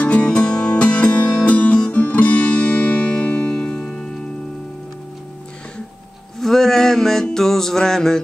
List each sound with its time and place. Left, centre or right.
0.0 s music: left
6.4 s a sound: centre
7.3 s music: centre